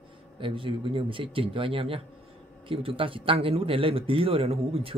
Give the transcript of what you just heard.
Đây, ví dụ như mình sẽ chỉnh cho anh em nhé. Khi mà chúng ta chỉ tăng cái nút này lên một tí thôi là nó hú bình thường.